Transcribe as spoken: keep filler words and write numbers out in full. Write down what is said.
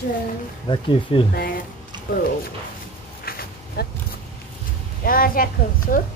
Daqui, filho. Ela já cansou?